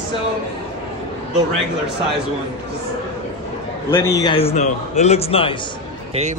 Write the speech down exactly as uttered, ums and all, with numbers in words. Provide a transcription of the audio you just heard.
Sell the regular size one. Just letting you guys know. It looks nice. Okay.